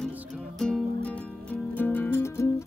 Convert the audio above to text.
It's gone.